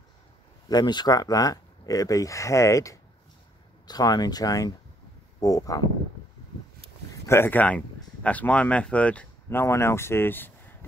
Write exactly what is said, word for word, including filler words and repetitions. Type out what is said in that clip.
Let me scrap that. It'll be head, timing chain, water pump. But again, that's my method, no one else's.